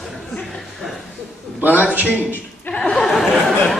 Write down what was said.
But I've changed.